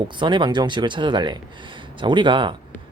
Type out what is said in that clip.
곡선의 방정식을 찾아달래. 자, 우리가